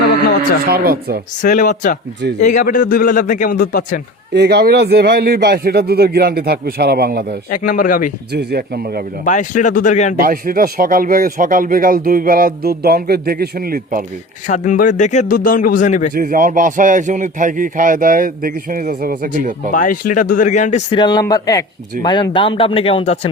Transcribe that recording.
বকনা বাচ্চা? ষাঁড় বাচ্চা। ছেলে বাচ্চা। জি। এই গাভিটাতে দুই বেলাতে আপনি কেমন দুধ পাচ্ছেন? এই গাভীরা যে ভাই লি 22 লিটার দুধের গ্যারান্টি থাকবে সারা বাংলাদেশ। এক নম্বর গাভি। জি, এক নম্বর গাভীরা। 22 লিটার দুধের গ্যারান্টি। 22 লিটার সকাল বিকাল দুই বেলা দুধ দহন করে দেখে শুনে নিতে পারবি। 7 দিন পরে দেখে দুধ দহন করে বুঝে নিবে। জি, আমার বাসায় এসে উনি থাকি খায় দায় দেখে শুনে যাচাই বাছাই করে নিতে পারবে। 22 লিটার দুধের guarantee, serial number 1। জি। ভাইজান, দামটা আপনি কেমন চাচ্ছেন?